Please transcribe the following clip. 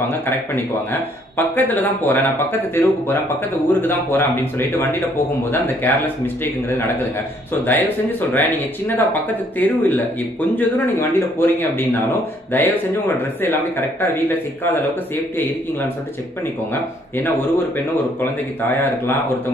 Correct பண்ணிக்குவாங்க. பக்கத்துல தான் போறேன், நான் பக்கத்து தெருவுக்கு போறேன், பக்கத்து ஊருக்கு தான் போறேன் அப்படின்னு சொல்லிட்டு வண்டியில போகும்போது அந்த கேர்லெஸ் மிஸ்டேக்ங்கிறது நடக்குதுங்க. ஸோ தயவு செஞ்சு சொல்றேன், நீங்க சின்னதா பக்கத்து தெரு இல்ல, கொஞ்ச தூரம் நீங்க வண்டியில போறீங்க அப்படின்னாலும் தயவு செஞ்சு உங்களோட ட்ரெஸ் எல்லாமே கரெக்டா வீட்டுல சிக்காத அளவுக்கு சேஃப்டியா இருக்கீங்களான்னு சொல்லிட்டு செக் பண்ணிக்கோங்க. ஏன்னா ஒரு ஒரு பெண்ணும் ஒரு குழந்தைக்கு தாயா இருக்கலாம், ஒருத்தவங்க.